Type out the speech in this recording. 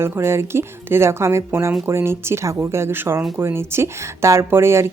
ঘরে আর কি। তো দেখো আমি প্রণাম করে নিচ্ছি, ঠাকুরকে আগে স্মরণ করে নিচ্ছি, তারপরে আর।